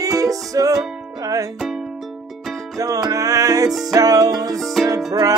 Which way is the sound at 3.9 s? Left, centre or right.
Right.